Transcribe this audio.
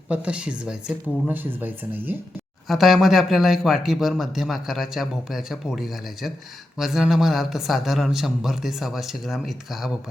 फक्त शिजवायचे, पूर्ण शिजवायचं नाही आहे. आता यामध्ये आपल्याला एक वाटीभर मध्यम आकाराच्या भोपळ्याच्या फोडी घालायच्यात. वजनानं म्हणाल तर साधारण 100 ते 125 ग्राम इतका हा भोपळा.